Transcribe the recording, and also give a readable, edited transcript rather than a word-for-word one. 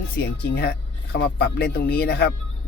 เสียงจริงฮะ เข้ามาปรับเล่นตรงนี้นะครับ